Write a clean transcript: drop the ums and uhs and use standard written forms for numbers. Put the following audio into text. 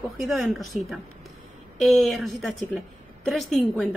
Cogido en rosita. Rosita chicle. 3,50.